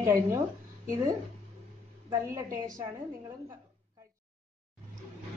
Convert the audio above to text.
കഴിഞ്ഞു. ഇത് നല്ല ടേസ്റ്റാണ്. നിങ്ങളും.